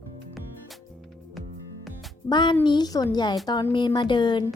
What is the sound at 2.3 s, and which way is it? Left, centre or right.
A woman's voice, centre.